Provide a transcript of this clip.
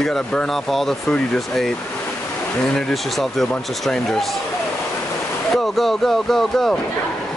You got to burn off all the food you just ate and introduce yourself to a bunch of strangers. Go, go, go, go, go.